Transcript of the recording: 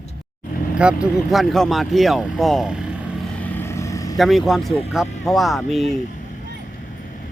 ครับทุกๆท่านเข้ามาเที่ยวก็ จะมีความสุขครับ เพราะว่ามี